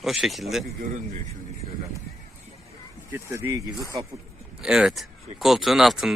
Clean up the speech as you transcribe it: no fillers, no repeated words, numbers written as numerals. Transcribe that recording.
O şekilde. Görünmüyor şimdi şöyle. Kilitlediği gibi kaput. Evet. Koltuğun altında.